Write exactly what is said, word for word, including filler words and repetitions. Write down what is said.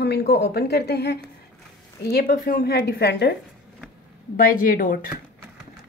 हम इनको ओपन करते हैं। ये परफ्यूम है defender bye J dot.